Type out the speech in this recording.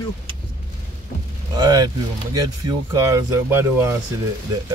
Alright, people, I get few calls. Everybody wants to see the